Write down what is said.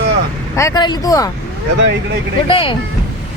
काय करायली तू? इकडे इकडे. कुठे?